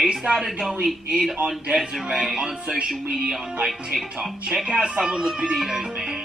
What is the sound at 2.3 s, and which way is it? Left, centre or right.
Speech, right.